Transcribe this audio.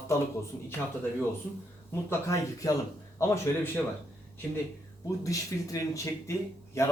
Haftalık olsun, 2 haftada bir olsun mutlaka yıkayalım. Ama şöyle bir şey var. Şimdi bu dış filtrenin çektiği.